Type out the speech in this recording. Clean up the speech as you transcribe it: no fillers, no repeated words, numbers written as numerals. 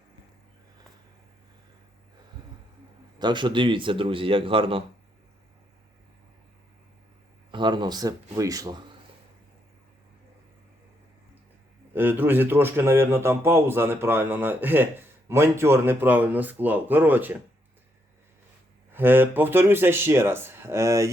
Так що дивіться, друзі, як гарно, гарно все вийшло. Друзі, трошки, мабуть, там пауза неправильно. Монтер неправильно склав. Коротше, повторюся ще раз.